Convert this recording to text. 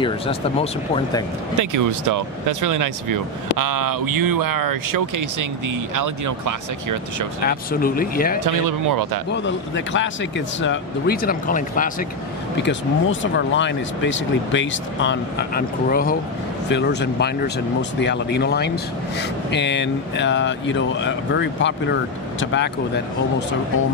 Years. That's the most important thing. Thank you, Justo. That's really nice of you. You are showcasing the Aladino Classic here at the show today. Absolutely, yeah. Tell me a little bit more about that. Well, the Classic is, the reason I'm calling Classic, because most of our line is basically based on Corojo fillers and binders and most of the Aladino lines. And, you know, a very popular tobacco that almost all